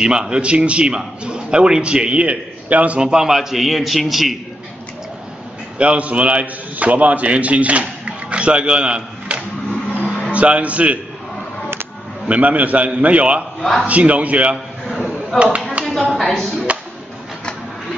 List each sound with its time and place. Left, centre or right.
0.0 s a man's voice: centre
3.0 s a man's voice: centre
5.8 s a man's voice: right
12.3 s a man's voice: right
13.6 s a man's voice: centre
13.8 s a man's voice: right
15.8 s a sound: centre
16.1 s a man's voice: centre